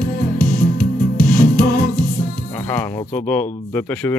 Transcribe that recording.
Aha, no co do DT7.